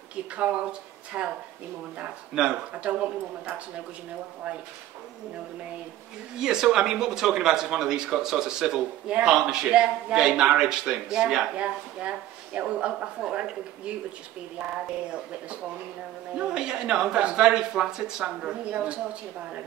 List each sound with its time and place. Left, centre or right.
0.1 s speech: right
2.3 s speech: right
6.3 s speech: centre
11.5 s speech: right
16.3 s speech: centre